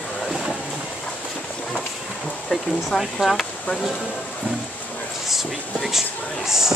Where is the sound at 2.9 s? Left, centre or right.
Centre.